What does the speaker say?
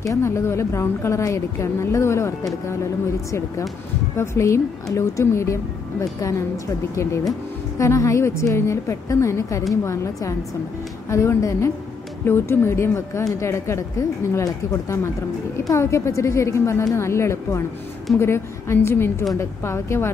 നല്ലതുപോലെ ബ്രൗൺ കളറായി എടുക്കുകയാണ്, നല്ലതുപോലെ വറുത്തെടുക്കുക, നല്ലപോലെ മുരിച്ചെടുക്കുക. അപ്പോൾ flame law to medium വെക്കാനാണ് ശ്രദ്ധിക്കേണ്ടത്. കാരണം ഹൈ വെച്ച് കഴിഞ്ഞാൽ പെട്ടെന്ന് തന്നെ കരിഞ്ഞു പോകാനുള്ള ചാൻസ് ഉണ്ട്. അതുകൊണ്ട് തന്നെ law to medium വെക്കുക. എന്നിട്ട് ഇടയ്ക്കിടയ്ക്ക് നിങ്ങൾ ഇളക്കി കൊടുത്താൽ മാത്രം മതി. ഈ പാവയ്ക്ക പച്ചടി ശരിക്കും പറഞ്ഞാൽ നല്ല എളുപ്പമാണ്. നമുക്കൊരു 5 മിനിറ്റ് കൊണ്ട് പാവയ്ക്ക.